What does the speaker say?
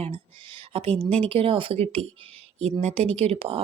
അപ്പോൾ ഇന്ന് എനിക്കൊരു ഓഫ് കിട്ടി. ഇന്നത്തെ എനിക്ക് ഒരുപാട്.